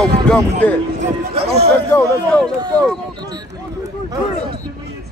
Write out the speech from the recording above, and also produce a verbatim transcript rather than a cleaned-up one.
We done with that. Let's go, let's go, let's go.